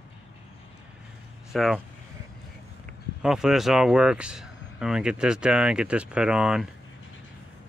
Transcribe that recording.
So hopefully this all works. I'm gonna get this done, get this put on.